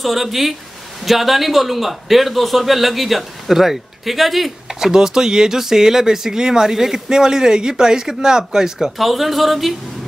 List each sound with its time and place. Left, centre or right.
0.0 s a man's voice: centre
4.9 s speech: centre
8.9 s a man's voice: centre